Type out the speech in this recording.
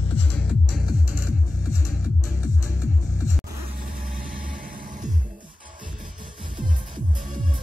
(no speech)